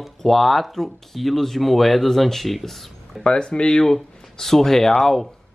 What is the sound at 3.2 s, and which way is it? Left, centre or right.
Speech, centre.